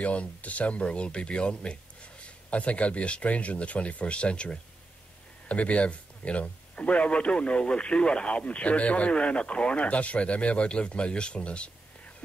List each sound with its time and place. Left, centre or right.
0.0 s a man's voice: left